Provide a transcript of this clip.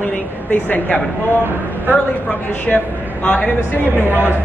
Cleaning. They sent Kevin home early from his shift. And in the city of New Orleans,